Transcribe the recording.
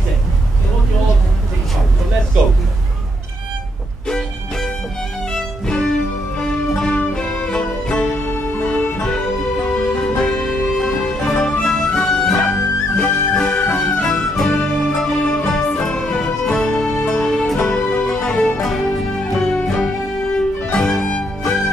I want you all to take part. So let's go.